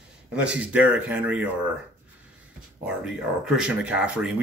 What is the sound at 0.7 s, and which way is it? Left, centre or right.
Speech, centre.